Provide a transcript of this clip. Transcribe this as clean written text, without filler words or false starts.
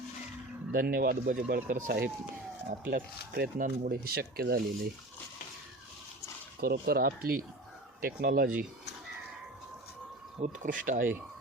धन्यवाद बजबळकर साहेब, आपल्या प्रयत्नांमुळे हे शक्य झालेलं आहे. खरोखर आपली टेक्नॉलॉजी उत्कृष्ट आहे.